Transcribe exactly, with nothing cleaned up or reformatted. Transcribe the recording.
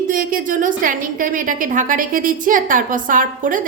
দুয়েকের জন্য স্ট্যান্ডিং টাইমে এটাকে ঢাকা রেখে দিচ্ছি আর তারপর সার্ভ করে।